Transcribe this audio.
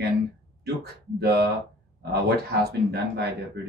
Can took the what has been done by their